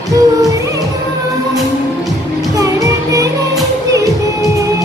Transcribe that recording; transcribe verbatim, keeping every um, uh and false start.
தூரே நான் கடந்து நெஞ்சிலே.